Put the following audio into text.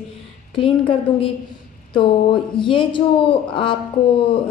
Clean कर दूँगी। तो ये जो आपको